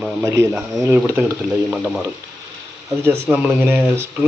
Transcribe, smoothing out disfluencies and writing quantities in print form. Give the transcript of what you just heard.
മല്ലിയില, അങ്ങനെ ഒരു പിടുത്തം കിട്ടത്തില്ല ഈ മണ്ടന്മാർ. അത് ജസ്റ്റ് നമ്മളിങ്ങനെ.